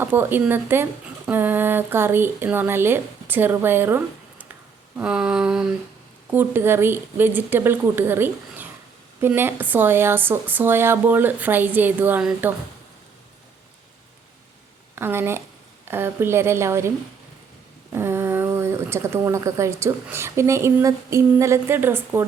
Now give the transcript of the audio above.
അപ്പോൾ ഇന്നത്തെ കറി എന്ന് പറഞ്ഞാൽ ചെറുപയറും കൂട്ടുകറി, വെജിറ്റബിൾ കൂട്ടുകറി, പിന്നെ soya ball fry ചെയ്തതാണ് കേട്ടോ. അങ്ങനെ പിള്ളേരെല്ലാവരും ഉച്ചക്കത്തെ ഊണൊക്കെ കഴിച്ചു. പിന്നെ ഇന്നലത്തെ ഡ്രസ് കോഡ്.